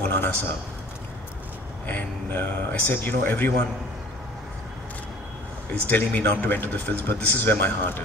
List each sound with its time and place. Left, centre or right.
0.0 s a man's voice: left
1.9 s speech: left
5.7 s speech: left